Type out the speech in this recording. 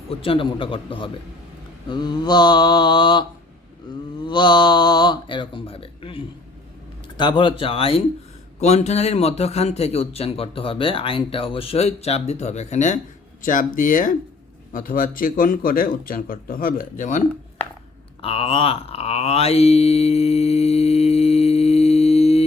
উচ্চারণটা মোটা করতে হবে, এরকমভাবে। তারপর হচ্ছে আইন, কণ্ঠনালীর মধ্যখান থেকে উচ্চারণ করতে হবে। আইনটা অবশ্যই চাপ দিতে হবে, এখানে চাপ দিয়ে অথবা চিকন করে উচ্চারণ করতে হবে। যেমন আ, আই।